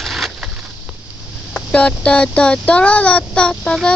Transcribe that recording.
Da da da da da da da.